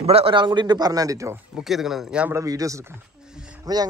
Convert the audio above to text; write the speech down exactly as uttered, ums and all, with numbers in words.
ഇവിടെ ഒരാളും കൂടി ഉണ്ട് പറഞ്ഞാണ്ടിട്ടോ ബുക്ക് ചെയ്തിക്കണത്. ഞാൻ ഇവിടെ വീഡിയോസ് എടുക്കാം. അപ്പൊ ഞങ്ങൾ.